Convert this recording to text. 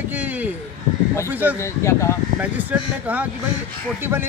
कि ऑफिसर ने क्या कहा? मैजिस्ट्रेट ने कहा कि भाई 41।